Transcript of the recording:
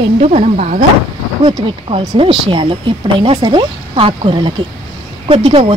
రెండు మనం బాగా గుర్తుపెట్టుకోవాల్సిన విషయాలు. ఎప్పుడైనా సరే ఆకుకూరలకి కొద్దిగా.